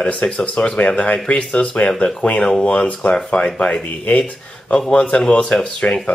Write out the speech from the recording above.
The Six of Swords, we have the High Priestess, we have the Queen of Wands clarified by the Eight of Wands, and we also have Strength.